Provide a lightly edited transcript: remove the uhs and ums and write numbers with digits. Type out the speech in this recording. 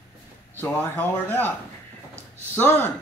So I hollered out, "Son!"